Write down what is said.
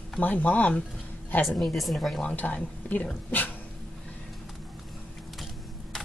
My mom hasn't made this in a very long time either.